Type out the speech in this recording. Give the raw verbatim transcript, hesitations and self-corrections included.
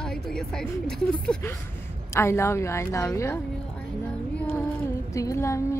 I do yeseydim bir de nasıl? I love you, I love you. I love you. Do you love me?